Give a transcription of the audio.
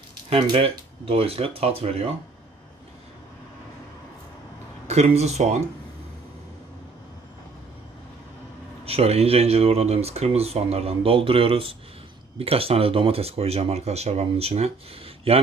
Hem de dolayısıyla tat veriyor. Kırmızı soğan. Şöyle ince ince doğradığımız kırmızı soğanlardan dolduruyoruz. Birkaç tane de domates koyacağım arkadaşlar ben bunun içine. Yani